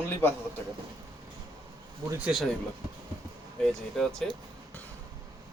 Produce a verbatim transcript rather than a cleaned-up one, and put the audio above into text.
Only পাঁচ হাজার টাকা। বুটিক্সের শাড়িগুলো। এই যে এটা হচ্ছে।